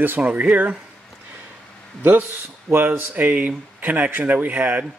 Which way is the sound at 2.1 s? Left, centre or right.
Right.